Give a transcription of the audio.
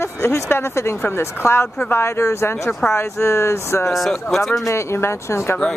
Who's benefiting from this? Cloud providers, enterprises, government, you mentioned government.